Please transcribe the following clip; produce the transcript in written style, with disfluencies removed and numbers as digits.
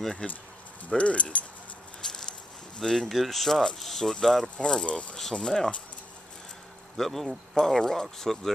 They had buried it. They didn't get it shot, so it died of parvo. So now, that little pile of rocks up there.